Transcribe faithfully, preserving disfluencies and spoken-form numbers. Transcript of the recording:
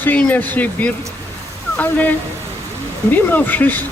Sybir, ale mimo wszystko.